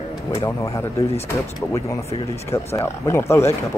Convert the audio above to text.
We don't know how to do these cups, but we're going to figure these cups out. We're going to throw that cup